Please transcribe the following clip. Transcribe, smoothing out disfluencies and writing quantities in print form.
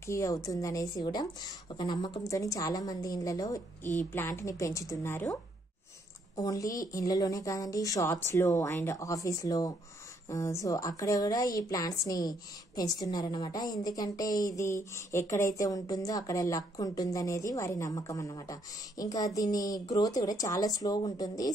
అవుతుందనేసి కూడా ఒక నమ్మకంతో చాలామంది ఇళ్ళలో ఈ ప్లాంట్ని పెంచుతున్నారు. ఓన్లీ ఇళ్ళలోనే కాదండి, షాప్స్లో అండ్ ఆఫీస్లో, సో అక్కడ కూడా ఈ ప్లాంట్స్ని పెంచుతున్నారనమాట. ఎందుకంటే ఇది ఎక్కడైతే ఉంటుందో అక్కడ లక్ ఉంటుందనేది వారి నమ్మకం అన్నమాట. ఇంకా దీని గ్రోత్ కూడా చాలా స్లో ఉంటుంది.